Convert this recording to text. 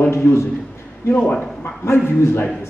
Want to use it. You know what? My view is like this.